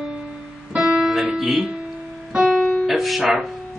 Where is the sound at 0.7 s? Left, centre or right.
Centre.